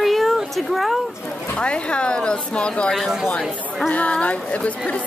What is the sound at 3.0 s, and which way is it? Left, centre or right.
Speech, centre.